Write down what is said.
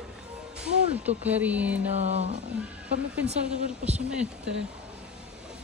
Molto carina. Fammi pensare dove lo posso mettere.